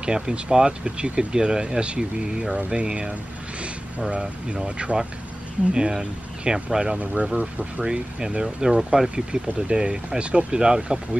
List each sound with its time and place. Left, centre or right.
0.0 s speech: right
7.8 s speech: right
9.1 s speech: right